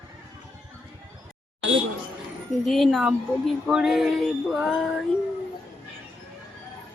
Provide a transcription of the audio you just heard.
দিয়ে নামবো কি করে ভাই?